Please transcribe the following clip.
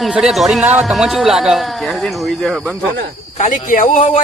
પૂંછડીએ દોડી ના આવે, તમને કેવું લાગે? ઘેર જઈને હોઈ જાય, બંધ થો. ખાલી કેવું હોય.